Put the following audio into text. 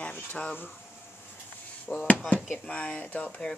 Have a tub. Well, I'll probably get my adult pair.